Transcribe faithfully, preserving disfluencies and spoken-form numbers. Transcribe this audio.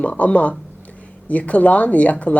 Ama yıkılan, yakılan.